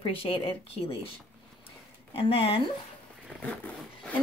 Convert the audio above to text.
Appreciate a key leash. And then in